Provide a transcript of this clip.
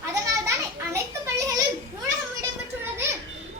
அதனால் தானே அனைத்து பள்ளிகளிலும் நூலகம் இடம்பெற்றுள்ளது.